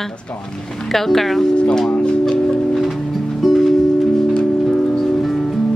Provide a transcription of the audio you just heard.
Let's go on. Go, girl. Let's go on.